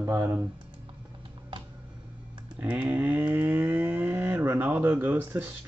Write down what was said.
Bottom. And Ronaldo goes to